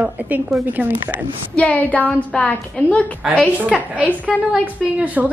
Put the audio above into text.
I think we're becoming friends. Yay, Dallin's back. And look, Ace kind of likes being a shoulder.